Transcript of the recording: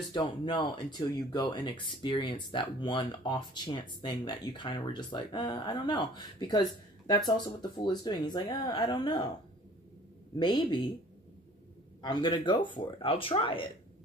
Don't know until you go and experience that one off chance thing that you kind of were just like, I don't know. Because that's also what the Fool is doing. He's like, I don't know. Maybe I'm going to go for it. I'll try it.